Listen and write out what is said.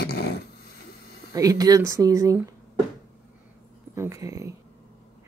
Are you done sneezing? Okay.